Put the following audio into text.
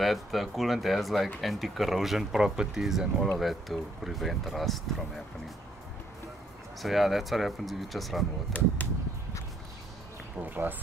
That coolant has like anti-corrosion properties and all of that to prevent rust from happening. So yeah, that's what happens if you just run water. Rust.